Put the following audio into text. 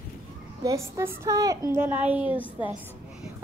This time, and then I use this.